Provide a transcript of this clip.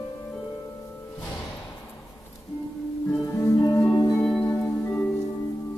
(no speech)